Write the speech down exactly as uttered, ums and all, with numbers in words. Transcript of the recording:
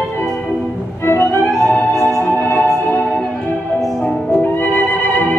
(no speech)